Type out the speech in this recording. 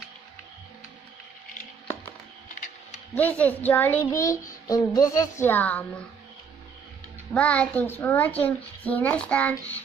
This is Jollibee and this is Yum. Bye. Thanks for watching. See you next time.